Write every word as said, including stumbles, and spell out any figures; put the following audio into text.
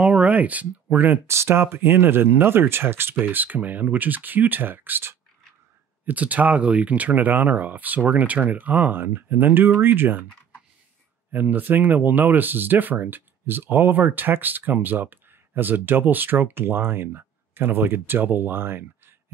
All right, we're going to stop in at another text-based command, which is QText. It's a toggle. You can turn it on or off. So we're going to turn it on and then do a regen. And the thing that we'll notice is different is all of our text comes up as a double-stroked line, kind of like a double line.